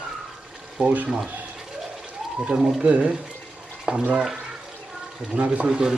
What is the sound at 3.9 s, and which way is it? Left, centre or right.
Speech, centre.